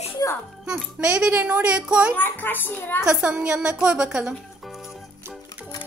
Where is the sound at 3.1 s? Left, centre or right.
Centre.